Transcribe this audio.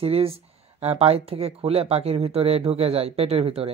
Series pipe থেকে খুলে পাখির ভিতরে ঢুকে যায়, পেটের ভিতরে।